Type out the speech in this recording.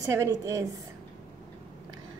7 it is.